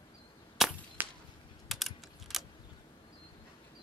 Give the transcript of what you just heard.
(no speech)